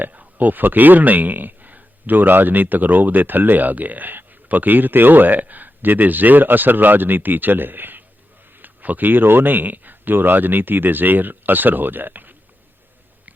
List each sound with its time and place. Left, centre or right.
0.0 s speech: right